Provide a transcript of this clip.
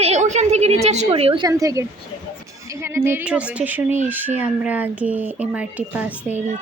ওইখান থেকে রিচার্জ করি, ওইখান থেকে। মেট্রো স্টেশনে এসে আমরা আগে এমআরটি পাসে।